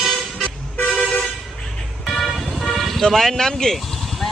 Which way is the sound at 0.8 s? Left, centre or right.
Left.